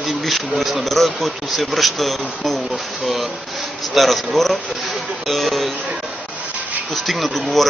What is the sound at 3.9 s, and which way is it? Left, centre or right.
Speech, centre.